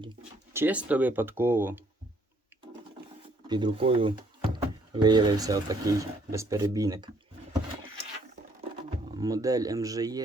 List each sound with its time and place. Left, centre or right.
0.5 s speech: centre
3.4 s speech: centre
9.1 s speech: centre